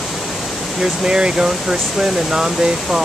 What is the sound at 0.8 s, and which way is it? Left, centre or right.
Speech, centre.